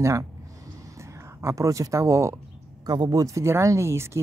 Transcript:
А против того, кого будут федеральные иски.